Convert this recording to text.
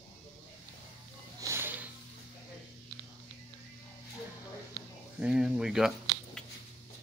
And we got